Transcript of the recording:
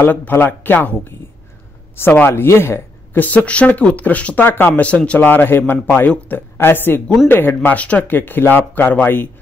हालत भला क्या होगी? सवाल यह है कि शिक्षण की उत्कृष्टता का मिशन चला रहे मनपा आयुक्त ऐसे गुंडे हेडमास्टर के खिलाफ कार्रवाई।